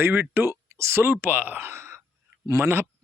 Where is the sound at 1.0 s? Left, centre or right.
Right.